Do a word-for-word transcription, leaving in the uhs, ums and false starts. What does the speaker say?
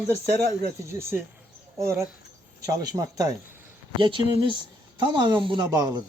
Sera üreticisi olarak çalışmaktayım. Geçimimiz tamamen buna bağlıdır.